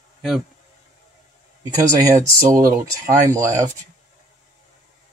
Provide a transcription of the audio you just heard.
Because I had so little time left,